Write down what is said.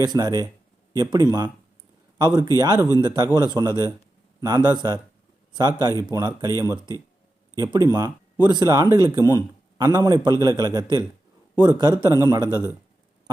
பேசினாரே, எப்படிம்மா? அவருக்கு யார் இந்த தகவலை சொன்னது? நான் தான் சார். சாக்காகி போனார் கலியமூர்த்தி. எப்படிம்மா? ஒரு சில ஆண்டுகளுக்கு முன் அண்ணாமலை பல்கலைக்கழகத்தில் ஒரு கருத்தரங்கம் நடந்தது.